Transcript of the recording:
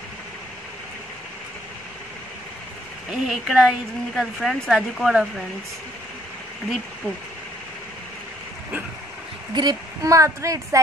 ఇక్కడ ఇది ఉంది కదా ఫ్రెండ్స్, అది కూడా ఫ్రెండ్స్ గ్రిప్ మాత్రం ఇటు.